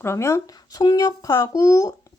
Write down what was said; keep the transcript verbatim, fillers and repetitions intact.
그러면 속력하고